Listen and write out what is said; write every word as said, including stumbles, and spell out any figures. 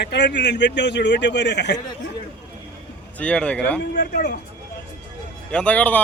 ఎక్కడ నేను పెట్టినావు చూడు, ఒకటే మరి. సిఏడు దగ్గర. పెడతాడు. ఎంత కడదా?